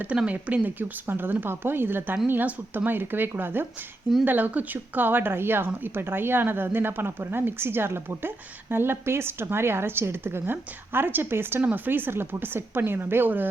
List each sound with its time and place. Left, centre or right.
0.3 s speech: centre